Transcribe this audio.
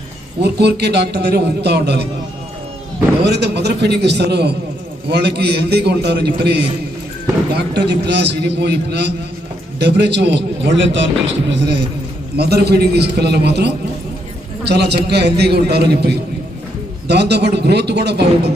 ఊరికూరికే doctor దగ్గర ఊపుతూ ఉండాలి. ఎవరైతే మదర్ ఫీడింగ్ ఇస్తారో వాళ్ళకి హెల్తీగా ఉంటారని చెప్పి డాక్టర్ చెప్పినా, సిడిపో చెప్పినా, WHO, world health organisation చెప్పినా సరే, మదర్ ఫీడింగ్ ఇచ్చే పిల్లలు మాత్రం చాలా చక్కగా హెల్తీగా ఉంటారని చెప్పి, దాంతోపాటు గ్రోత్ కూడా బాగుంటుంది.